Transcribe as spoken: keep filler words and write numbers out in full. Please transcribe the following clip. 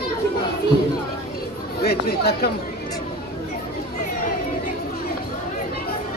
Wait, wait, I come.